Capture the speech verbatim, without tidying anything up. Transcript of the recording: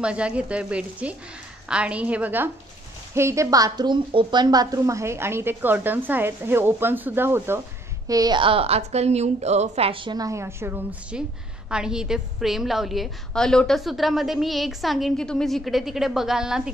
मजा घेतोय बेडची. आणि हे बघा, हे इथे bathroom, open bathroom आहे आणि इथे कर्टन्स आहेत. हे ओपनसुद्धा होतं. हे आजकाल न्यू फॅशन आहे अशा रूम्सची. आणि ही इथे फ्रेम लावली आहे. लोटस सूत्रामध्ये मी एक सांगेन की तुम्ही जिकडे तिकडे बघाल ना.